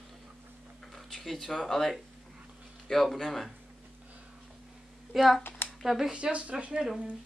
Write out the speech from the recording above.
Počkej, co? Ale jo, budeme. Já bych chtěl strašně domů.